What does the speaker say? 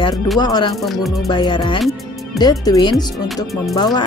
Dua orang pembunuh bayaran, The Twins, untuk membawa